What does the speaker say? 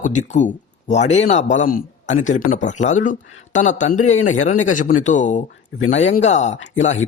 దిక్కు, వాడే నా బలం అని తెలిపిన ప్రహ్లాదుడు తన తండ్రి అయిన హిరణ్యకశిపునితో వినయంగా ఇలా.